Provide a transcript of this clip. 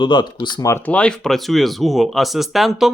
Додатку Smart Life, працює з Google Асистентом.